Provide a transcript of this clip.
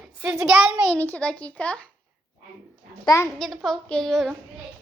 Siz gelmeyin 2 dakika. Ben gidip alıp geliyorum.